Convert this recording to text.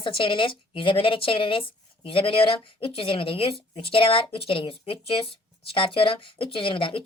Nasıl çevrilir? 100'e bölerek çeviririz. 100'e bölüyorum. 320'de 100 3 kere var. 3 kere 100 300. Çıkartıyorum. 320'den.